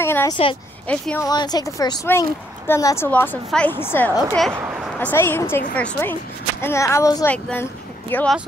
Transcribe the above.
And I said, if you don't want to take the first swing, then that's a loss of a fight. He said, okay. I said, you can take the first swing. And then I was like, then your loss.